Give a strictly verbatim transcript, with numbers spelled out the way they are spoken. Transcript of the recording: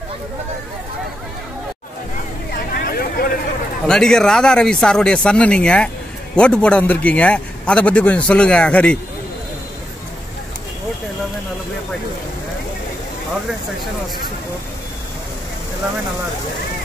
நடிகர் ராதாரவி சாருடைய சன்னு நீங்கள் ஓட்டு போட வந்திருக்கீங்க, அதை பற்றி கொஞ்சம் சொல்லுங்க ஹரி. ஓட்டு எல்லாமே நல்லபடியாக போயிட்டு இருக்காங்க. Organisation was super, எல்லாமே நல்லா இருக்கு.